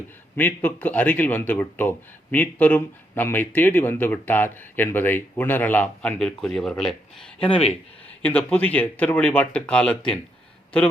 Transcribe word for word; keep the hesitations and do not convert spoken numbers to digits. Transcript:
மீட்புக்கு அருகில் வந்துவிட்டோம், மீட்பரும் நம்மை தேடி வந்துவிட்டார் என்பதை உணரலாம் அன்பிற்குரியவர்களே. எனவே இந்த புதிய திருவழிபாட்டு காலத்தின் திரு.